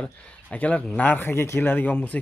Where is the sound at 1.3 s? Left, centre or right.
Left.